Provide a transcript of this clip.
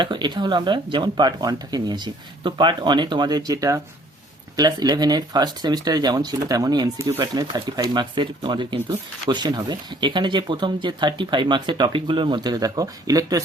দেখো, এটা হলো আমরা যেমন পার্ট ওয়ানটাকে নিয়েছি। তো পার্ট ওয়ানে তোমাদের যেটা ক্লাস 11-এর ফার্স্ট সেমিস্টারে যেমন ছিল, তেমনই এমসিকিউ প্যাটার্নের 35 মার্কসের তোমাদের কিন্তু কোশ্চেন হবে। এখানে যে প্রথম যে 35 মার্কসের টপিকগুলোর মধ্যে দেখো, ইলেকট্রো